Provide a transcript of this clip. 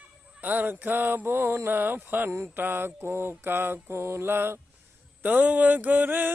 আর খাবো না Fanta Coca কোলা, তওবা করে।